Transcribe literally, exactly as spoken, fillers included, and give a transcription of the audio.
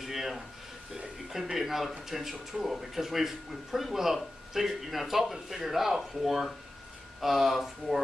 Louisiana. It could be another potential tool because we've, we've pretty well figured, you know, it's all been figured out for, uh, for.